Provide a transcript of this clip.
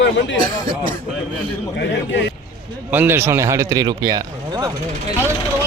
1537 રૂપિયા.